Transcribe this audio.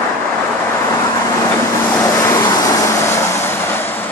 (no speech)